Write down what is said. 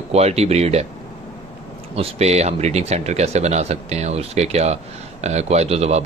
Quality breed है उस पर हम ब्रीडिंग सेंटर कैसे बना सकते हैं और उसके क्या क़वायद ज़वाबित।